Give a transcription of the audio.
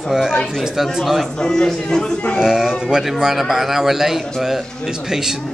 For everything he's done tonight. The wedding ran about an hour late, but his patience.